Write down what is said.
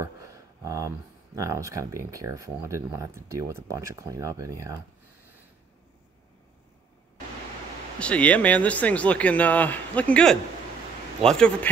I was kind of being careful. I didn't want to have to deal with a bunch of cleanup anyhow. So yeah, man, this thing's looking good. Leftover